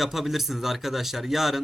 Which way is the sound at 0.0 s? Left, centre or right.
Centre.